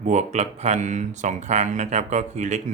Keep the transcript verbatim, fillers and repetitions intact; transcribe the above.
บวกหลักพันสองครั้งนะครับ ก็คือเลข